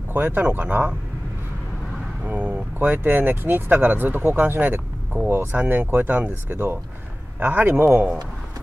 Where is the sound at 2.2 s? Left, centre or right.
Right.